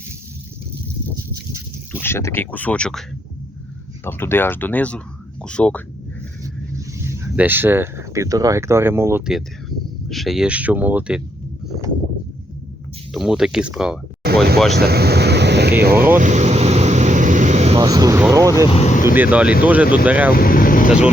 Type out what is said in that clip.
Тут ще такий кусочок, там туди аж донизу кусок, де ще 1,5 гектари молотити. Ще є що молотити. Тому такі справи. Ось бачите, такий город. У нас тут городи, туди далі теж до дерев. Це ж воно.